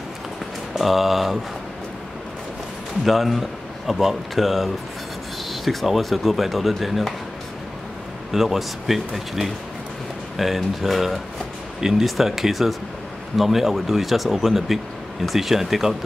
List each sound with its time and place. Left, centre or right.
0.7 s speech: centre
3.1 s speech: centre
8.3 s speech: centre